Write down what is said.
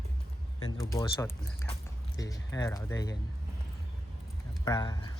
เป็นอุโบสถนะครับที่ให้เราได้เห็น ปลา